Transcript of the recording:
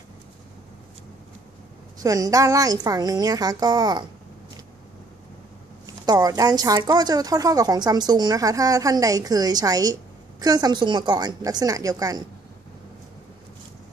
ส่วนด้านล่างอีกฝั่งหนึ่งเนี่ยค่ะก็ ต่อด้านชาร์จก็จะเท่าๆกับของซัมซุงนะคะ ถ้าท่านใดเคยใช้เครื่องซัมซุงมาก่อนลักษณะเดียวกัน